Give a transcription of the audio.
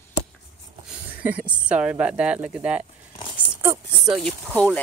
Sorry about that. Look at that. Oops, so you pull it.